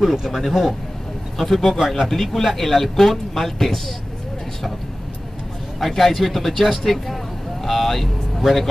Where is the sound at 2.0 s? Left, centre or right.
Centre.